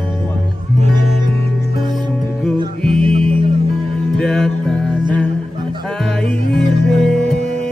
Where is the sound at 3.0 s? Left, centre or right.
Right.